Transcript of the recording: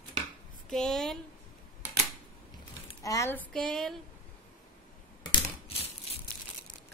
Scale, L scale.